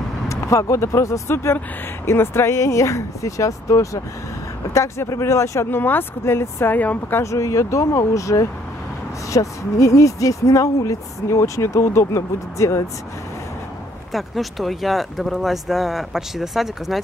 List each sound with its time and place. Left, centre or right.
0.3 s speech: left
1.3 s speech: left
5.7 s speech: left
6.7 s speech: left
7.2 s speech: left
12.2 s speech: left
14.1 s speech: centre